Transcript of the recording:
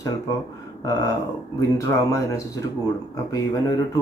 ചിലപ്പോൾ വിന്റർ ആകുമ്പോൾ അതിനനുസരിച്ചിട്ട് കൂടും. അപ്പോൾ ഈവൻ ഒരു 2